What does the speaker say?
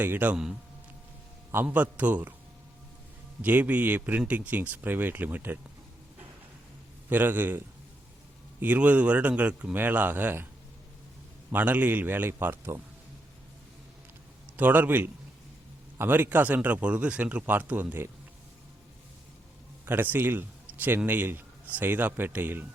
இடம் Ambattur JBA printing things private limited. பிறகு 20 வருடங்களுக்கு மேலாக மணலியில் வேலை பார்த்தோம். தொடர்பில் அமெரிக்கா சென்ற பொழுது சென்று பார்த்து வந்தேன். கடைசியில் சென்னையில் சைதாப்பேட்டையில்.